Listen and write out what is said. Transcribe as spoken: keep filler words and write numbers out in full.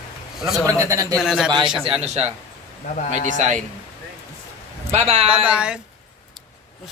Sobrang ganda ng venue sa bahay kasi ano siya. Bye-bye. May design. Bye-bye! Bye-bye!